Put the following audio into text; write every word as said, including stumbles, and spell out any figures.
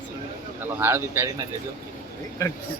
ચાલો, હાર વિચારીને લેજો.